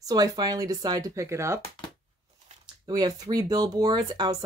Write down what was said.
So I finally decided to pick it up. Then we have Three Billboards Outside.